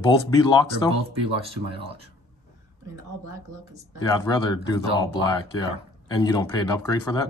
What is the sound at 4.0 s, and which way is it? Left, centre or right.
Speech, centre.